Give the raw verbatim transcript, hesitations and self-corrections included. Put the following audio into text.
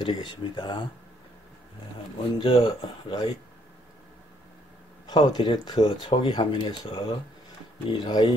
드리겠습니다. 먼저 라이 PowerDirector 초기 화면에서 이 라이.